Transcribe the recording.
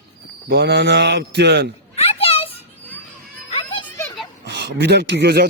Bana ne yaptın? Ateş. Ateş dedim. Bir dakika göz.